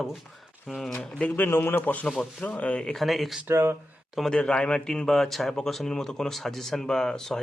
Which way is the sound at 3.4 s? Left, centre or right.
Right.